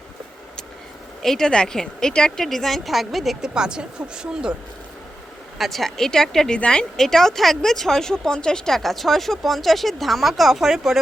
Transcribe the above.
এইটা দেখেন, এটা একটা ডিজাইন থাকবে, দেখতে পাচ্ছেন খুব সুন্দর। আচ্ছা, এটা একটা ডিজাইন, এটাও থাকবে 650 টাকা। 650-এর ধামাকা অফারে পরে।